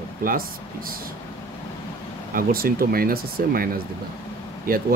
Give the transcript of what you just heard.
Plus 20। আগৰ চিনটো minus আছে, মাইনাছ দিবা। ইয়াত।